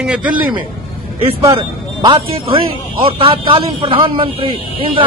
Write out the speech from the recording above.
दिल्ली में। इस पर बातचीत हुई और तत्कालीन प्रधानमंत्री इंदिरा।